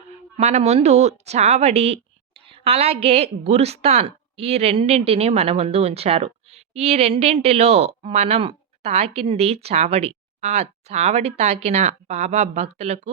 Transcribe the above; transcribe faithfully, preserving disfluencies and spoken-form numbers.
మన ముందు చావడి అలాగే గురుస్థాన్ ఈ రెండింటిని మన ముందు ఉంచారు. ఈ రెండింటిలో మనం తాకింది చావడి. ఆ చావడి తాకిన బాబా భక్తులకు.